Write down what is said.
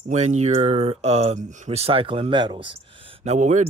when you're recycling metals. Now, what we're